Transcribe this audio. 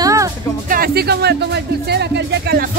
No, así como el dulcero aquel día que la